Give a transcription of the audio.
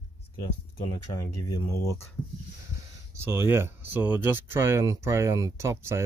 It's just gonna try and give you more work. So yeah, so just try and pry on the top side.